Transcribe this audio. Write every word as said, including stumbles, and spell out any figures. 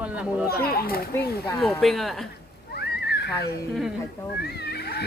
หมูปิ้งหมูปิ้งกับ หมูปิ้งอะ ไข่ไข่ต้ม